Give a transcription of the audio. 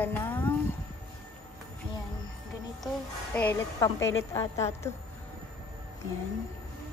Ng, ayan, ganito. Pellet, pang-pellet ata to. Ayan.